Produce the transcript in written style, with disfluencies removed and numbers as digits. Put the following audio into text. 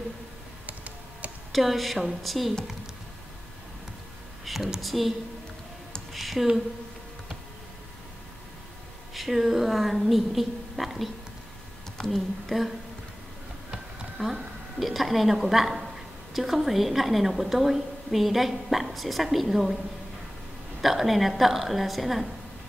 这手机是你 đi, bạn đi. 你的. Đó, điện thoại này là của bạn chứ không phải điện thoại này là của tôi. Vì đây bạn sẽ xác định rồi. 的 này là 的 là sẽ là.